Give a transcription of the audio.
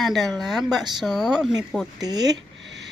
Adalah bakso mie putih.